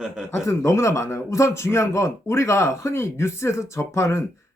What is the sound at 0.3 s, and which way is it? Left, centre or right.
A man's voice, left.